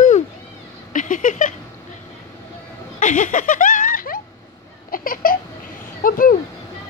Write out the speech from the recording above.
Boo. Boo.